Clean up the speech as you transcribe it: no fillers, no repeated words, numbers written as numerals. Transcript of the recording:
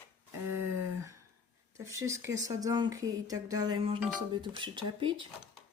Te wszystkie sadzonki i tak dalej można sobie tu przyczepić.